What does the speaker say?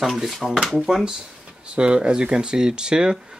Some discount coupons. So as you can see, it's here.